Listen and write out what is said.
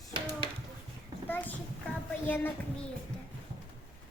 Жовтий, дощик капає на квіти.